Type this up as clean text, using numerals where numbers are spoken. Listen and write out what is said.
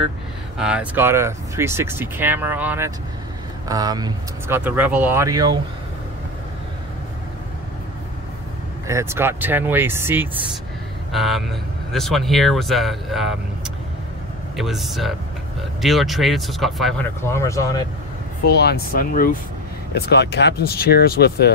It's got a 360 camera on it. It's got the Revel audio. It's got 10-way seats. This one here was dealer traded, so it's got 500 kilometers on it. Full on sunroof. It's got captain's chairs with